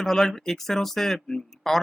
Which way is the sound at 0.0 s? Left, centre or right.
Centre.